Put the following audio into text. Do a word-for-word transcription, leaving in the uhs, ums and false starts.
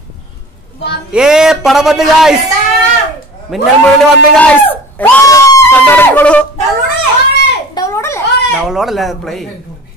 ഏ പടം വന്ന് ഗായ്സ്, മിന്നൽ മുരളി വന്ന് ഗായ്സ്, എല്ലാവരും കണ്ടോളൂ. ഡൗൺലോഡ് അല്ലേ, പ്ലേ.